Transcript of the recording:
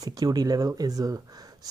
Security level is